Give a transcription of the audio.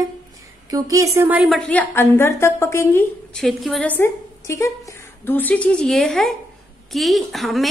क्योंकि इससे हमारी मठरियां अंदर तक पकेंगी छेद की वजह से, ठीक है। दूसरी चीज ये है कि हमें